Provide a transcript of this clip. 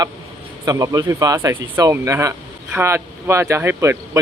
สำหรับรถไฟฟ้าสายสีส้มนะฮะคาดว่าจะให้เปิดบ